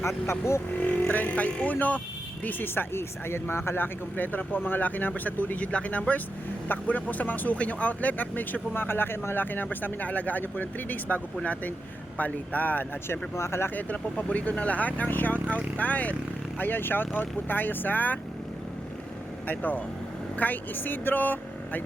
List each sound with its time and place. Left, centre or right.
0.3 s speech: left
0.8 s speech: left
13.1 s speech: left
13.7 s speech: left
19.5 s speech: left